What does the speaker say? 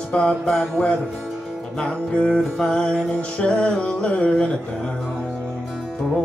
By bad weather, and I'm good at finding shelter in a downpour.